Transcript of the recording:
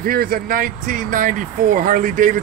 Here's a 1994 Harley Davidson.